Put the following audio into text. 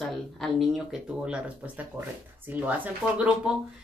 Al niño que tuvo la respuesta correcta. Si lo hacen por grupo,